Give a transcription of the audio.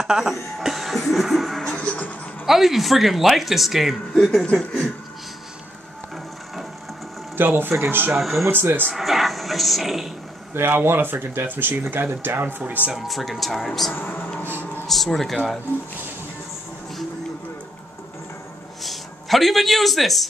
I don't even friggin' like this game. Double friggin' shotgun. What's this? Death machine. Yeah, I want a friggin' death machine. The guy that downed 47 friggin' times. Swear to God. How do you even use this?